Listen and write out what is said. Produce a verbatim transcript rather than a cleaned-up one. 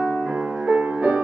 (no speech)